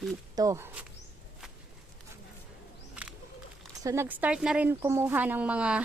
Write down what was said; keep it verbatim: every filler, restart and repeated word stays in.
Dito. So, nag-start na rin kumuha ng mga